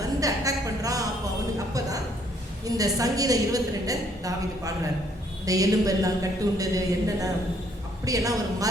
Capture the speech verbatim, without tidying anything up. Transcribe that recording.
வந்து அட்டாக் பண்றான். அப்போ அவனுக்கு அப்பதான் இந்த சங்கீதம் இருபத்தி ரெண்டு தாவீது பாடுறாரு. இந்த எலும்பெல்லாம் கட்டுண்டது என்னென்ன அப்படியெல்லாம் ஒரு.